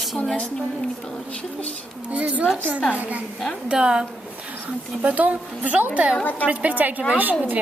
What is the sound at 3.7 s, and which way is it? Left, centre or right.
Speech, centre.